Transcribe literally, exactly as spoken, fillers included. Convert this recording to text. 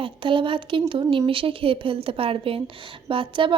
এক থালা ভাত কিন্তু নিমিষে খেয়ে ফেলতে পারবেন। বাচ্চা।